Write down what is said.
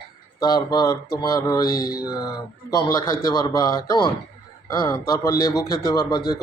তারপর তোমার ওই কমলা খাইতে পারবা, কেমন? হ্যাঁ, তারপর লেবু খেতে পারবা যে।